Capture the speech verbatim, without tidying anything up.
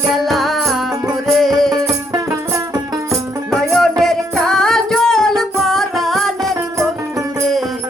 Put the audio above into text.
গেলাম রে। নয়নের কাজল পরাণের বন্ধুরে।